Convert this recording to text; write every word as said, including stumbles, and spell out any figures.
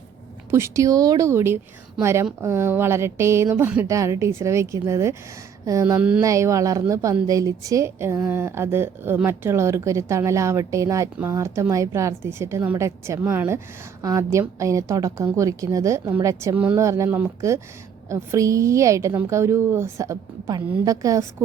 പുഷ്ടിയോടുകൂടി മരം വളരട്ടെ എന്ന് പറഞ്ഞിട്ടാണ് ടീച്ചർ വെക്കുന്നത്. നന്നായി വളർന്ന് പന്തലിച്ച് അത് മറ്റുള്ളവർക്കൊരു തണലാവട്ടെ എന്ന് ആത്മാർത്ഥമായി പ്രാർത്ഥിച്ചിട്ട് നമ്മുടെ എച്ച് എം ആണ് ആദ്യം അതിന് തുടക്കം കുറിക്കുന്നത്. നമ്മുടെ എച്ച് എം എന്ന് പറഞ്ഞാൽ നമുക്ക് ഫ്രീ ആയിട്ട് നമുക്ക് ഒരു പണ്ടൊക്കെ സ്കൂൾ.